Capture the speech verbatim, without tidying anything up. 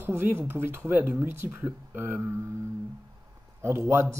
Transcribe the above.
Trouver, vous pouvez le trouver à de multiples euh, endroits.